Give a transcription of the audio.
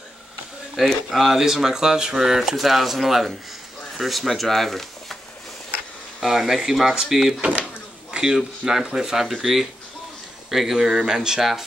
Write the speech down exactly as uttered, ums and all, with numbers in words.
Hey, uh, these are my clubs for two thousand eleven. First, my driver. Uh, Nike Mach Speed Cube nine point five degree, regular men's shaft.